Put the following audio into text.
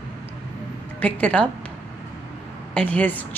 Picked it up, and his